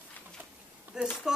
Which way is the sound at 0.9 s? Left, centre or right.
Centre.